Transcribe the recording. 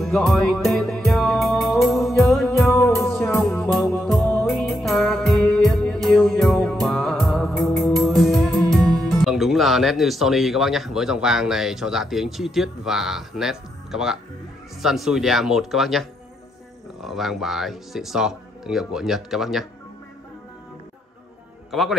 Gọi tên nhau nhớ nhau trong mộng thôi, tha thiết yêu nhau mà vui. Vâng, đúng là nét như Sony các bác nhé. Với dòng vàng này cho ra tiếng chi tiết và nét các bác ạ. Sansui DA1 các bác nhé. Vàng bài xịn sò, thương hiệu của Nhật các bác nhé. Các bác có